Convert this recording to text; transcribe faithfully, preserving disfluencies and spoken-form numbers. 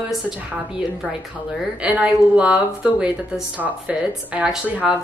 Is such a happy and bright color, and I love the way that this top fits. I actually have